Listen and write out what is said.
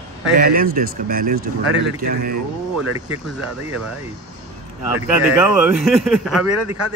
Balanced है इसका, balanced है थोड़ा। अरे लड़कियां हैं। ओ लड़कियां कुछ ज्यादा ही है भाई। आपका दिखाओ अभी। हाँ मेरा दिखा दे।